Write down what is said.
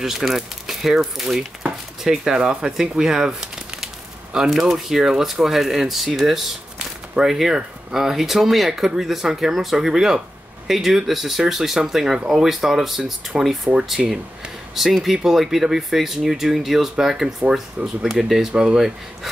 Just gonna carefully take that off. I think we have a note here. Let's go ahead and see this right here. He told me I could read this on camera, so here we go. Hey dude, this is seriously something I've always thought of since 2014. Seeing people like BWFigs and you doing deals back and forth, those were the good days by the way.